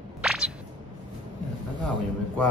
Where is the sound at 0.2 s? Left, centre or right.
Centre.